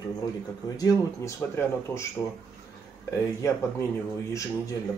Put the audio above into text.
Вроде как ее делают, несмотря на то, что я подмениваю еженедельно.